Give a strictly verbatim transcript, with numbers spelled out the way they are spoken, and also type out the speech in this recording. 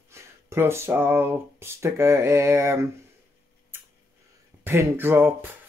Plus I'll stick a um, pin drop.